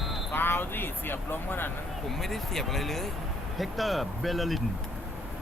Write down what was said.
ฟาวสิเสียบล้มขนาดนั้น ผมไม่ได้เสียบอะไรเลย เฮกเตอร์ เบลลิน